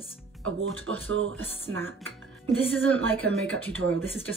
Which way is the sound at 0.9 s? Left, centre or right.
Right.